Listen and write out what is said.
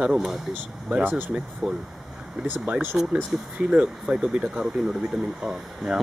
Aromatisch, beide sind schmeckvoll. Mit diesen beiden Sorten es gibt viele Phyto-Beta-Carotin oder Vitamin A. Ja.